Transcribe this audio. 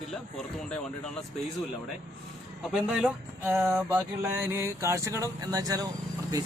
ഇല്ല, പുറത്തു കൊണ്ടേ വണ്ടി ഇടാനുള്ള സ്പേസും ഇല്ല അവിടെ. അപ്പോൾ എന്തായാലും ബാക്കിയുള്ള ഇനി കാഴ്ചകളും എന്താ വെച്ചാലും പ്രത്യേകിച്ച്.